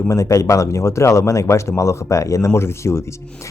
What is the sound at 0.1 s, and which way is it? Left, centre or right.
Speech, left.